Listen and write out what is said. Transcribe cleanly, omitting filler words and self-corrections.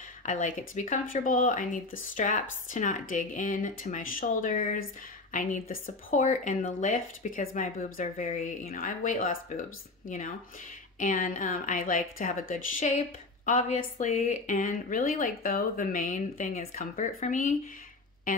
I like it to be comfortable. I need the straps to not dig in to my shoulders. I need the support and the lift because my boobs are very, you know, I have weight loss boobs, you know, and I like to have a good shape, obviously. And really, like, though, the main thing is comfort for me. And